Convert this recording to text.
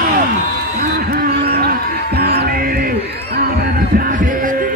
Kali ini apa yang terjadi?